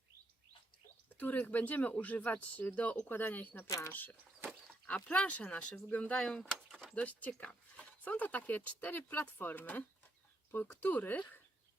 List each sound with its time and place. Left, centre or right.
1.1 s speech: left
3.7 s speech: left
4.9 s speech: centre
6.7 s a sound: centre
7.0 s speech: left